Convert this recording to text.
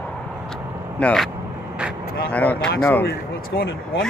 No. I don't know. So it's going in one.